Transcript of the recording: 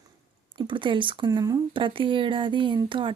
ఇప్పుడు తెలుసుకుందాము. ప్రతి ఏడాది ఎంతో.